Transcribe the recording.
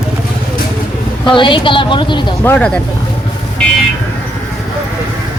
এই কালার বড় তুলি দাও। বড়টা দেন।